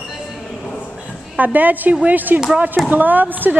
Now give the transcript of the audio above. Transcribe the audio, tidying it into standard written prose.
I bet you wished you'd brought your gloves today.